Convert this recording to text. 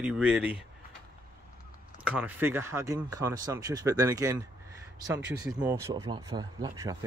Really, really kind of figure hugging, kind of sumptuous. But then again, sumptuous is more sort of like for luxury, I think.